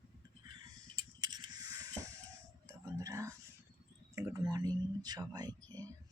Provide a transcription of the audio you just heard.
তো বন্ধুরা, good morning সবাইকে।